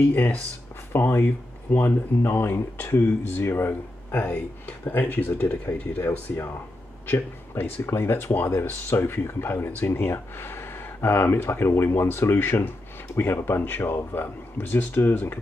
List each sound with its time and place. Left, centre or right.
0.0 s speech: left